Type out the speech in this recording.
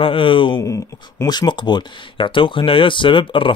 ومش مقبول، يعطيوك هنايا السبب الرفض.